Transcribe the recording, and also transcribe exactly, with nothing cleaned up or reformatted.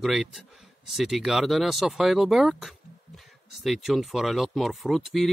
Great city gardeners of Heidelberg. Stay tuned for a lot more fruit videos.